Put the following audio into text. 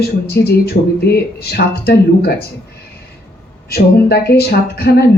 শুনছি যে এই ছবিতে 7টা লুক আছে, সোহমদাকে 7খানা।